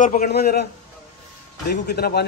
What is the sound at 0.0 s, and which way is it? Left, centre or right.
Speech, left.